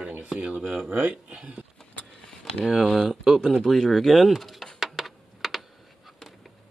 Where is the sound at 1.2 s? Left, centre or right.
Right.